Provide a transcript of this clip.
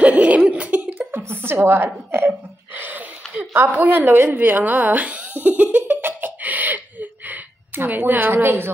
Hlim ti sual. A pu hian lo en ve ang a. Ngaihna.